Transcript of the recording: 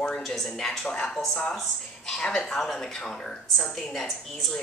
Oranges and natural applesauce. Have it out on the counter, something that's easily